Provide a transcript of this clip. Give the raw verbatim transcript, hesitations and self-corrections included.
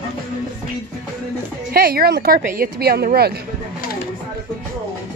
Hey, you're on the carpet. You have to be on the rug.